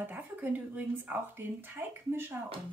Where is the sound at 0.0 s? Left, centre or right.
Right.